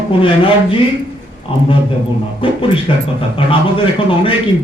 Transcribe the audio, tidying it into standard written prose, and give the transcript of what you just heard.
কোনো এনার্জি আমরা দেব না। খুব পরিষ্কার কথা, কারণ আমাদের এখন অনেক।